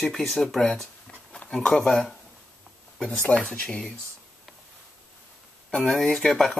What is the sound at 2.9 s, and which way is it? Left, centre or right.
Speech, centre.